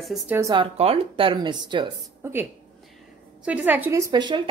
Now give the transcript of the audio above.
Resistors are called thermistors. Okay. So it is actually a special